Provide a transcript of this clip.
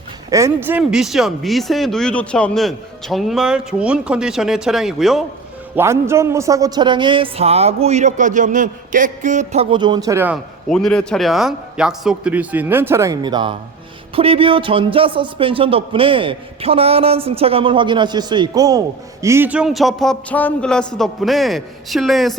엔진 미션 미세 누유조차 없는 정말 좋은 컨디션의 차량이고요. 완전 무사고 차량에 사고 이력까지 없는 깨끗하고 좋은 차량, 오늘의 차량 약속드릴 수 있는 차량입니다. 프리뷰 전자 서스펜션 덕분에 편안한 승차감을 확인하실 수 있고, 이중 접합 차음 글라스 덕분에 실내에서